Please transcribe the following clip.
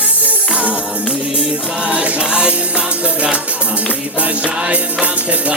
А ми бажаємо вам добра, а ми бажаємо вам тепла.